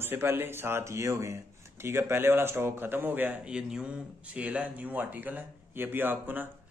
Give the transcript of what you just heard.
उससे पहले 7 ये हो गए हैं, ठीक है। पहले वाला स्टॉक खत्म हो गया है, ये न्यू सेल है, न्यू आर्टिकल है, ये भी आपको ना।